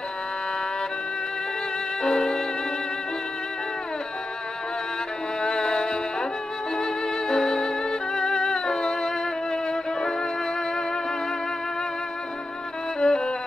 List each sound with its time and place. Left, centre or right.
2.0 s music: centre
5.4 s music: centre
13.0 s violin: centre